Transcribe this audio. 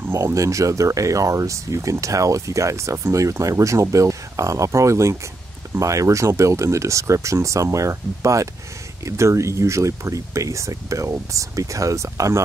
Mall Ninja, their ARs. You can tell if you guys are familiar with my original build. I'll probably link my original build in the description somewhere, but they're usually pretty basic builds because